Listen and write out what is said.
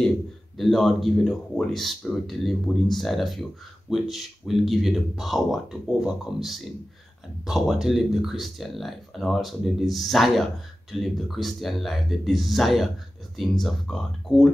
The Lord give you the Holy Spirit to live within inside of you, which will give you the power to overcome sin and power to live the Christian life, and also the desire to live the Christian life, the desire the things of God. Cool?